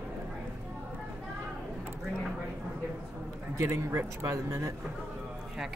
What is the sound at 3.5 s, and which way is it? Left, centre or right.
Speech, right.